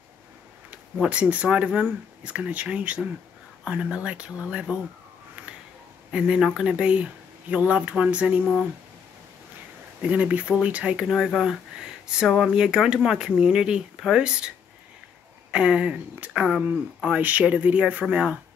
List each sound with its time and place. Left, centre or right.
1.2 s speech: centre
6.1 s speech: centre
10.0 s speech: centre
11.1 s speech: centre
15.5 s speech: centre